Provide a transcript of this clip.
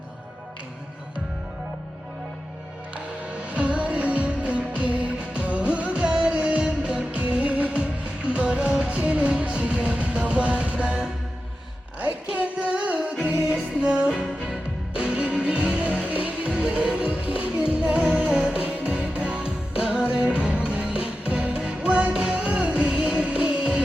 아름답게 더욱 아름답게 멀어지는 지금 너와 나. I can't do this now. 우린 이렇게 느끼게 나 너를 보내야 해. Why you leave me?